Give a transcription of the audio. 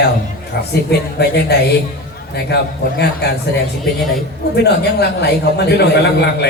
ว ครับ สิเป็นไปจังใดนะครับ ผลงานการแสดงสิเป็นยังไงผู้พี่น้องยังหลังไหลเขามา พี่น้อง เรื่อยๆ กำลังลังไหล